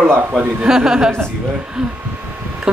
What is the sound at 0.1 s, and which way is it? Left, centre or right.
Speech, right.